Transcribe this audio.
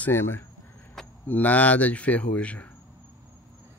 Cima. Nada de ferrugem.